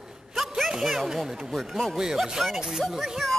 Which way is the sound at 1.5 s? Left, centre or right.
Centre.